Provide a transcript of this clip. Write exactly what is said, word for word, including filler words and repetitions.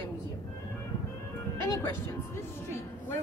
Museum. Any questions? This street where